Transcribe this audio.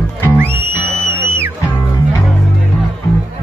(no speech)